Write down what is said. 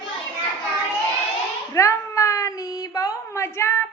રમવાની બહુ મજા.